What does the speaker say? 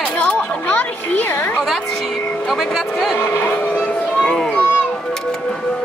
No, not here. Oh, that's cheap. Oh, maybe that's good.